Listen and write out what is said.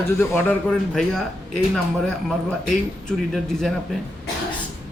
যদি অর্ডার করেন ভাইয়া এই নাম্বারে আমার বা এই চুড়িটার ডিজাইন আপনি।